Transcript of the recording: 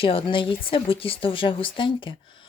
Ще одне яйце, бо тісто вже густеньке.